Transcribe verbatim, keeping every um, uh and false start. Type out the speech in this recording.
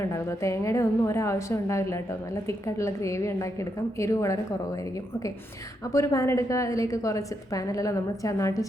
ഉണ്ടാക്കുന്നത്. തേങ്ങയുടെ ഒന്നും ഒരാവശ്യം ഉണ്ടാവില്ല കേട്ടോ. നല്ല തിക്കായിട്ടുള്ള ഗ്രേവി ഉണ്ടാക്കിയെടുക്കാം. എരിവ് വളരെ കുറവായിരിക്കും. ഓക്കെ, അപ്പോൾ ഒരു പാൻ എടുക്കുക. അതിലേക്ക് കുറച്ച്, പാനലല്ല, നമ്മൾ നാട്ടിൽ.